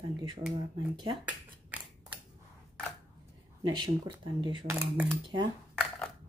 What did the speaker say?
1 የሾርባ ማንኪያ፣ ነጭ ሽንኩርት 1 የሾርባ ማንኪያ።